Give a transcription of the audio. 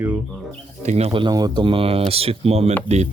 You. Tingnan ko lang ho itong mga sweet moment dito.